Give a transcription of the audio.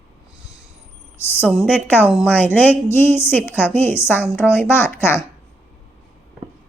สมเด็จเก่าหมายเลข 20 ค่ะพี่300 บาทค่ะ